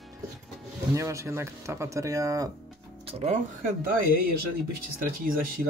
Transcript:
Ponieważ jednak ta bateria trochę daje, jeżeli byście stracili zasilanie.